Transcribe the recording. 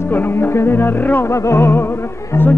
Con un querer arrobador.